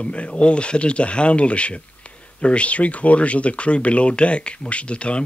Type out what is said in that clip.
All the fittings to handle the ship. There was three-quarters of the crew below deck most of the time.